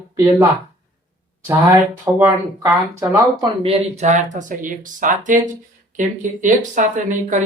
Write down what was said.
પહેલા જાહેર થવાનું કામ ચલાવ પણ મેરિટ જાહેર થશે એક સાથે જ, કેમ કે એક સાથે નહીં કરી.